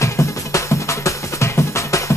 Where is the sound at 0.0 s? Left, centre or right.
Left.